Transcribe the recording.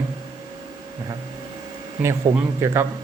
นะครับ นี่คุ้มเกี่ยวกับ